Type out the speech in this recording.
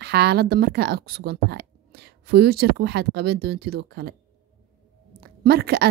Xaaladda markaa aad ku sugan tahay, future-ka waxaad qaban doontid oo kale. Marka aad.